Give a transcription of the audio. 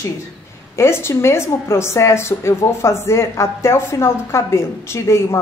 Este mesmo processo eu vou fazer até o final do cabelo. Tirei uma